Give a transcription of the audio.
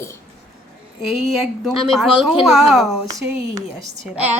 এই একদম আমি volcano খাবো। সেই আসছে।